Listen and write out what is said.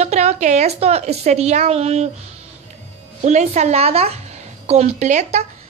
Yo creo que esto sería una ensalada completa.